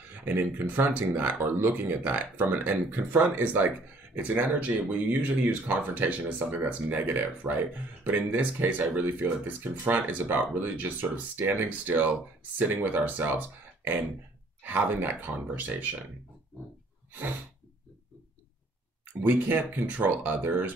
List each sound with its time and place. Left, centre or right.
0.1 s speech: right
19.2 s speech: right